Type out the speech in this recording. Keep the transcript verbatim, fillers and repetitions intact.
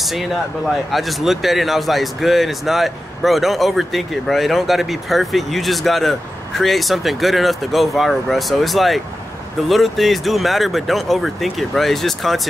Seeing that, but like I just looked at it and I was like, it's good and it's not. Bro, don't overthink it, bro. It don't gotta be perfect. You just gotta create something good enough to go viral, bro. So it's like the little things do matter, but don't overthink it, bro. It's just content.